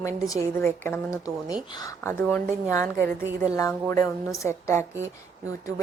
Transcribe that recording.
ചെയ്ത് വെക്കണമെന്ന് തോന്നി. അതുകൊണ്ട് ഞാൻ കരുതി ഇതെല്ലാം കൂടെ ഒന്ന് സെറ്റാക്കി യൂട്യൂബിൽ.